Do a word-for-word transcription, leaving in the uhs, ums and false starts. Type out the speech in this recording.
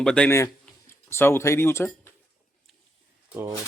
બધાને સર્વ થઈ રહ્યું છે. તો.